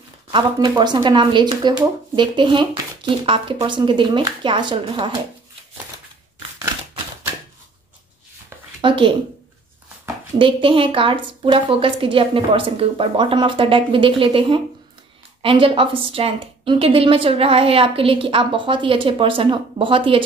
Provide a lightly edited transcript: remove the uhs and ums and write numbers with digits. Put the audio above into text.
आप अपने पर्सन का नाम ले चुके हो। देखते हैं कि आपके पर्सन के दिल में क्या चल रहा है। ओके, देखते हैं कार्ड्स, पूरा फोकस कीजिए अपने पर्सन के ऊपर। Bottom of the deck भी देख लेते हैं। Angel of strength, इनके दिल में चल रहा है आपके लिए कि आप बहुत ही अच्छे पर्सन हो, बहुत ही अच्छे।